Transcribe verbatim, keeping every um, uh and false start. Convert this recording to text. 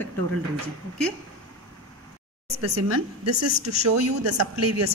Pectoral region. Okay. Specimen. This is to show you the subclavius.